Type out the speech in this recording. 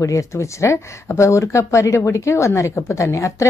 പൊടി എടുത്ത് വെച്ചിട്ട്. അപ്പോൾ 1 കപ്പ് അരിയുടെ പൊടിക്ക് 1.5 കപ്പ് തന്നെ അത്ര.